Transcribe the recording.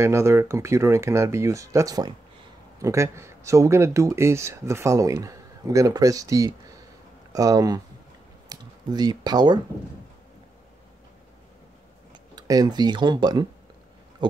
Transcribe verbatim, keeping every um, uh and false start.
Another computer and cannot be used. That's fine. Okay, so what we're gonna do is the following. We're gonna press the um, the power and the home button.